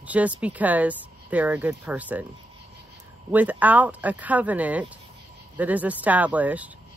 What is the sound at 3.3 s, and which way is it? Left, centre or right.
Speech, centre.